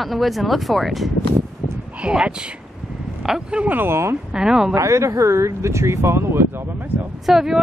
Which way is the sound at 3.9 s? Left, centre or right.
Right.